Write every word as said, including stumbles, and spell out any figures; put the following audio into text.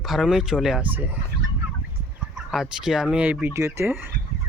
ফার্মেই চলে আসে। আজকে আমি এই ভিডিওতে।